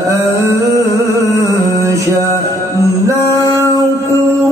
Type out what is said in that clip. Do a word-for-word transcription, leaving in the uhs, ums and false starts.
أنشأنا.